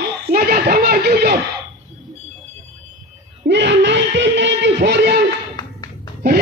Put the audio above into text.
ང་ཞ་ཚང་མ་རྒྱུས་ཡོད། ཉེ་རང་1994 ཡང་